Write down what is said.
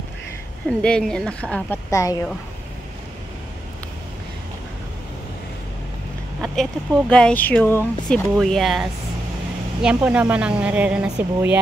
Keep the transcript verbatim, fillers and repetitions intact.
And then, yan, nakaapat tayo. At ito po guys yung sibuyas. Yan po naman ang narere na sibuyas.